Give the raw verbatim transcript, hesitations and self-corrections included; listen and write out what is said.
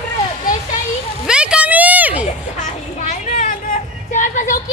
Deixa aí. Vem, Camille! Vai nada. Você vai fazer o quê?